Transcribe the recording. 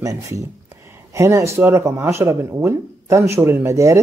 منفي. هنا السؤال رقم 10 بنقول تنشر المدارس.